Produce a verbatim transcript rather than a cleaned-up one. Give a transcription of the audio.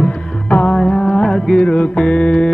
আয়া গিরকে।